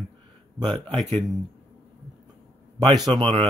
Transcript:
but I can buy some on a